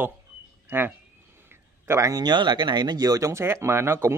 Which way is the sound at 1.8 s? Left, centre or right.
Right.